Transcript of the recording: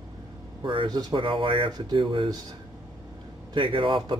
Whereas this one, all I have to do is take it off the